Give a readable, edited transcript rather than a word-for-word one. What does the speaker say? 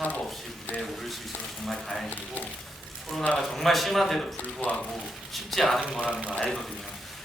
사고 없이 무대에 오를 수 있어서 정말 다행이고 코로나가 정말 심한데도 불구하고 쉽지 않은 거라는 걸 알거든요.